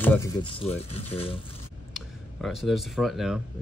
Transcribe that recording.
Like a good slick material. All right, so there's the front now.